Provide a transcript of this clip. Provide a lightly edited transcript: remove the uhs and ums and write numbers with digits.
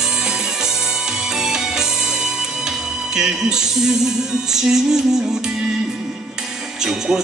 今生只有你，将我。